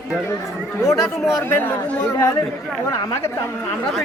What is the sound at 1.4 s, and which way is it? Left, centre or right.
Speech, left.